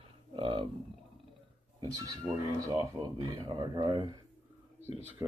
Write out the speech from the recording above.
N64 games off of the hard drive. See, it's